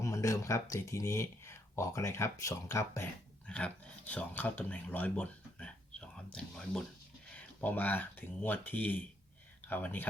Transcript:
เหมือนเดิมครับ แต่ทีนี้ออกอะไรครับ 298 นะครับ 2 เข้าตำแหน่งร้อยบนนะ2เข้าตำแหน่งร้อยบน พอมาถึงงวดที่ วันนี้ครับ